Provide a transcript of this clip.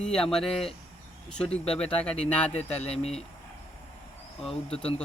আমারে সঠিকভাবে টাকাটি না দেয় তাহলে আমি ঊর্ধ্বতন।